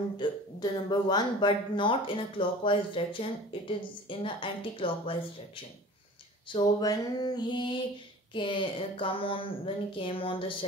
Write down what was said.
The number 1, but not in a clockwise direction, it is in an anti-clockwise direction. So when he came on the